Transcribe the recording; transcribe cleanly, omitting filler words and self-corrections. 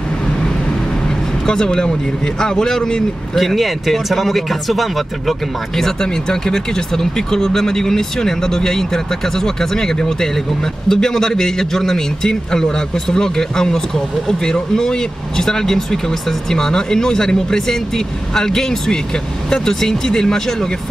Cosa volevamo dirvi? Ah, volevamo che niente, pensavamo che cazzo fanno fatto il vlog in macchina. Esattamente, anche perché c'è stato un piccolo problema di connessione, è andato via internet a casa sua, a casa mia che abbiamo Telecom. Dobbiamo darvi degli aggiornamenti. Allora, questo vlog ha uno scopo, ovvero noi ci sarà il Games Week questa settimana e noi saremo presenti al Games Week. Tanto sentite il macello che